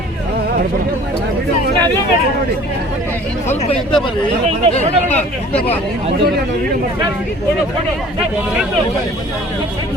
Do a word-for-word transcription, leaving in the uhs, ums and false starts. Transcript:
ಸ್ವಲ್ಪ ಹಿಂದೆ ಬರ್ರಿ, ಹಿಂದೆ ಬಾ.